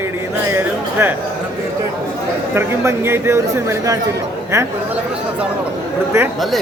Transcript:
ആയാലും അല്ലേ, ഇത്രയ്ക്കും ഭംഗിയായിട്ട് ഒരു സിനിമയിലും കാണിച്ചില്ല. വൃത്തി.